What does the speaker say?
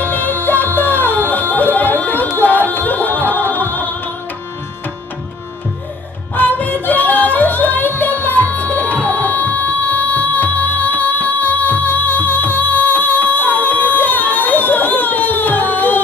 নির্যাতন, এত যন্ত্রণা, আমি যে আর সইতে পারছি না। আমি যে আর সইতে পারছি।